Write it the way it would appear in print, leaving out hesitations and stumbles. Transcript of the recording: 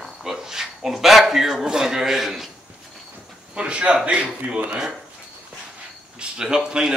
But on the back here, we're going to go ahead and put a shot of diesel fuel in there just to help clean